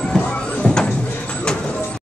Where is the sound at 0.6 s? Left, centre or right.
Centre.